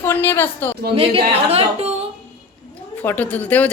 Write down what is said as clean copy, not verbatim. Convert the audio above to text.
Phone নিয়ে ব্যস্ত। মেয়েকে ধরো একটু। ফটো তুলতেও।